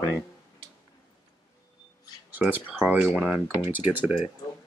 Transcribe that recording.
So that's probably the one I'm going to get today.